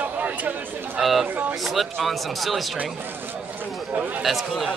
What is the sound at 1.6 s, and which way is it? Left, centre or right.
Speech, centre.